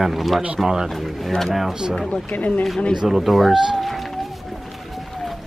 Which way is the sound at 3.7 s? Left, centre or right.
Centre.